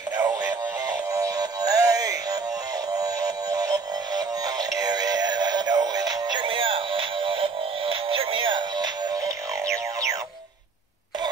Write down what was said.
Know it. Hey! I'm scary and I know it. Check me out. Check me out.